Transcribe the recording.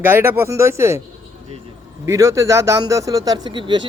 গাড়িটা পছন্দ হয়েছে? জি জি। ভিডিওতে যা দাম দেওয়া ছিল তার চেয়ে কি বেশি?